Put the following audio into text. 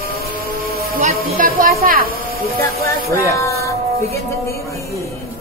Buat buka puasa. Buka puasa. Oh, iya. Bikin sendiri.